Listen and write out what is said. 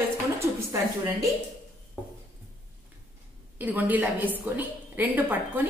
వేసుకొని చూపిస్తాను చూడండి. ఇదిగోండి, ఇలా వేసుకొని రెండు పట్టుకొని.